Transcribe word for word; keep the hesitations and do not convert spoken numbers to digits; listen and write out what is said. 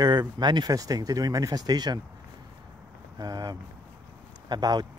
They're manifesting, they're doing manifestation um, about.